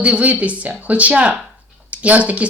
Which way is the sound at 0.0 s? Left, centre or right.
Right.